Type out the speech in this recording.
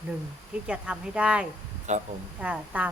หนึ่งที่จะทำให้ได้ ครับผม ตาม